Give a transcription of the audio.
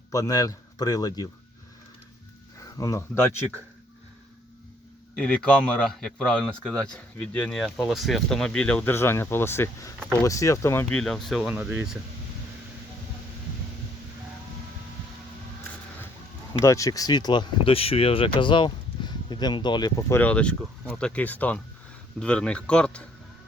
Панель приладів. Воно, датчик или камера, як правильно сказати, ведення полоси автомобіля, удержання полоси в полосі автомобіля, все воно, дивіться. Датчик світла, дощу я вже казав. Йдемо далі по порядочку. Отакий стан дверних карт.